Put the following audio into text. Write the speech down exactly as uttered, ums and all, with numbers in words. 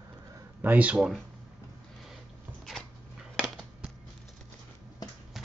Nice one.